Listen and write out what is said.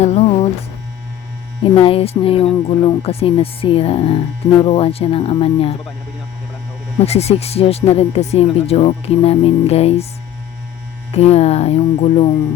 Lods, inayos niya yung gulong kasi nasira na. Tinuruan siya ng ama niya. Magsi 6 years na rin kasi yung videoke namin, guys. Kaya yung gulong.